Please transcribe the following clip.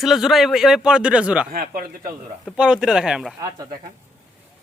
ছিল জোড়া, এ পরের দুটা জোড়া। হ্যাঁ, পরের দুটাও জোড়া। তো পরবর্তীটা দেখাই আমরা। আচ্ছা, দেখান।